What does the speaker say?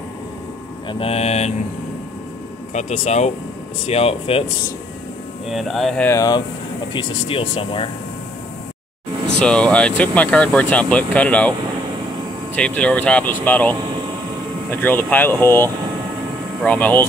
And then cut this out, see how it fits. And I have a piece of steel somewhere. So I took my cardboard template, cut it out, taped it over top of this metal. I drilled a pilot hole where all my holes